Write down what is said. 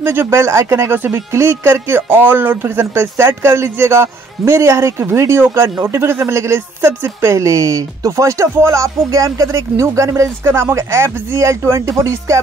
में जो bell icon है उसे भी क्लिक करके ऑल नोटिफिकेशन पे सेट कर लीजिएगा मेरे हर एक वीडियो का नोटिफिकेशन मिलने के लिए सबसे पहले। तो first of all आपको गेम के अंदर एक न्यू गन मिला जिसका नाम होगा FGL24। इसका।